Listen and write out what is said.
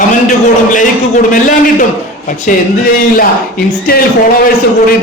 Comment കൂടും, like കൂടും, എല്ലാം കിട്ടും. പക്ഷെ എന്ത് ചെയ്യില്ല, ഇൻസ്റ്റയിൽ ഫോളോവേഴ്സ് കൂടിയിട്ട്.